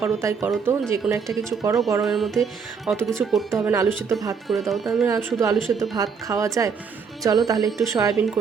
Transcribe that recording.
করো তাই করো তো, যে কোনো একটা কিছু করো, গরমের মধ্যে অত কিছু করতে হবে না, আলু সেদ্ধ ভাত করে দাও। তো আমি শুধু আলু সেদ্ধ ভাত খাওয়া যায়, চলো তাহলে একটু সয়াবিন।